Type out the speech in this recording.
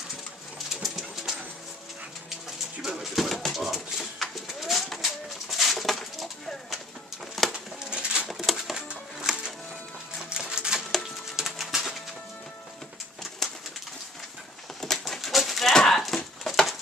Too bad I could find the box. What's that?